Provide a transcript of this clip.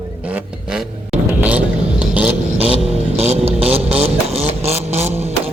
(no speech)